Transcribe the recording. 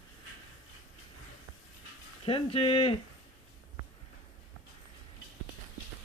Kenji!